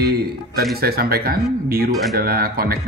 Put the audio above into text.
Tadi saya sampaikan, biru adalah connect.